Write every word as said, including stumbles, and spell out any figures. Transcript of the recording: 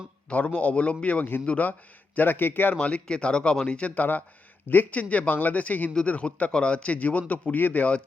ধর্ম অবলম্বী এবং হিন্দুরা যারা কে কে আর মালিককে তারকা বানিয়েছেন, তারা দেখছেন যে বাংলাদেশে হিন্দুদের হত্যা করা হচ্ছে, জীবন্ত পুড়িয়ে দেওয়া হচ্ছে।